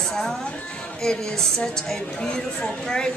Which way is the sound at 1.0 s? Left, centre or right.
Centre.